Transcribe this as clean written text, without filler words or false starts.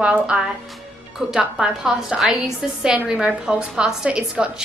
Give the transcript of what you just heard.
While I cooked up my pasta, I use the San Remo Pulse pasta. It's got